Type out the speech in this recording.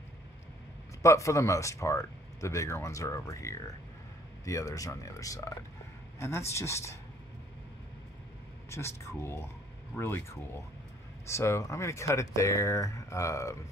But for the most part, the bigger ones are over here. The others are on the other side. And that's just cool. Really cool. So I'm going to cut it there.